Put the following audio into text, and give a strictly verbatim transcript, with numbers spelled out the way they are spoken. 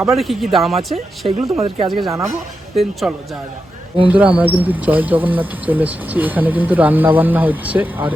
খাবারের কী কী দাম আছে সেগুলো তোমাদেরকে আজকে জানাবো। দেন চলো যাওয়া যাক। বন্ধুরা, আমরা কিন্তু জয় জগন্নাথে চলে এসেছি। এখানে কিন্তু রান্না বান্না হচ্ছে আর।